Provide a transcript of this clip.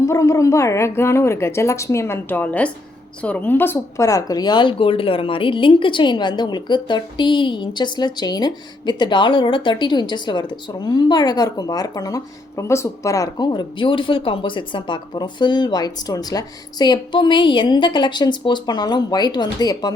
ரொம்ப ரொம்ப ரொம்ப அழகான ஒரு கஜலக்ஷ்மி அம்மன் டாலர்ஸ். ஸோ ரொம்ப சூப்பராக இருக்கும். ரியல் கோல்டில் வர மாதிரி லிங்க் செயின் வந்து உங்களுக்கு 30 இன்ச்சஸில் செயின் வித் டாலரோட 32 இன்ச்சஸில் வருது. ஸோ ரொம்ப அழகாக இருக்கும். வேர் பண்ணோன்னா ரொம்ப சூப்பராக இருக்கும். ஒரு beautiful combo sets தான் பார்க்க போகிறோம், ஃபுல் ஒயிட் ஸ்டோன்ஸில். ஸோ எப்போவுமே எந்த கலெக்ஷன்ஸ் போஸ்ட் பண்ணாலும் ஒயிட் வந்து எப்போவுமே.